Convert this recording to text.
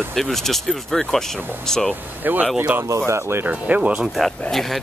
It was very questionable. So I will download that later. It wasn't that bad. You had